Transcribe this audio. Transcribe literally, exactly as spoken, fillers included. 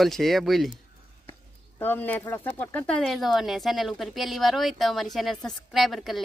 છે એ બોલી. તો અમને થોડોક સપોર્ટ કરતા રહેજો અને ચેનલ ઉપર પહેલી વાર હોય તો અમારી ચેનલ સબસ્ક્રાઈબર કરી.